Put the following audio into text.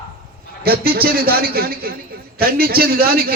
గద్దించేది దానికి, ఖండించేది దానికి.